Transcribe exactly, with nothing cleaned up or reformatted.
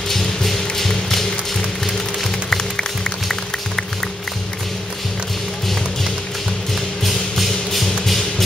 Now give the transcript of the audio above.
(no speech)